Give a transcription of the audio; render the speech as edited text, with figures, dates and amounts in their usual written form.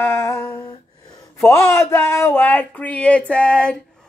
For thou art created.